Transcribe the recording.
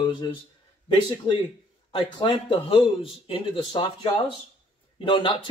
Hoses. Basically, I clamp the hose into the SoftJaws, you know, not